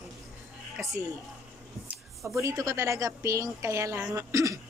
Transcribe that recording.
Kasi, paborito ko talaga pink, kaya lang.